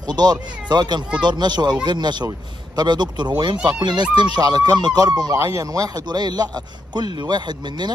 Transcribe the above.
خضار، سواء كان خضار نشوي أو غير نشوي. طب يا دكتور هو ينفع كل الناس تمشي على كم carb معين واحد قليل؟ لا، كل واحد مننا.